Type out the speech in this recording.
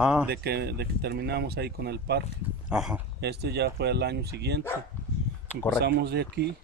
De que terminamos ahí con el parque. Ajá. Este ya fue el año siguiente. Empezamos de aquí.